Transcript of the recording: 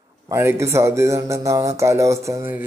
മഴയ്ക്ക് സാധ്യതയുണ്ടെന്നാണ് കാലാവസ്ഥാ.